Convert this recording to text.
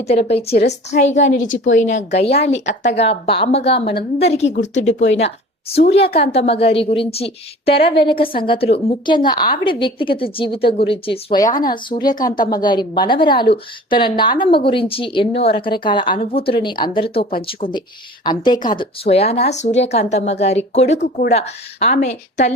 తెరపై చిరస్థాయిగా నిలిచిపోయిన గయ్యాళి అత్తగా, బామ్మగా మనందరికీ గుర్తుండిపోయిన సూర్యకాంతమ్మ గారి గురించి తెర వెనుక సంగతులు, ముఖ్యంగా ఆవిడ వ్యక్తిగత జీవితం గురించి స్వయాన సూర్యకాంతమ్మ గారి మనవరాలు తన నానమ్మ గురించి ఎన్నో రకరకాల అనుభూతులని అందరితో పంచుకుంది. అంతేకాదు, స్వయాన సూర్యకాంతమ్మ గారి కొడుకు కూడా ఆమె తల్లి.